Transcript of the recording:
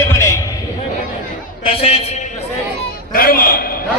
तसेच धर्म.